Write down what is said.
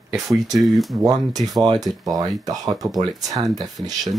If we do 1 divided by the hyperbolic tan definition,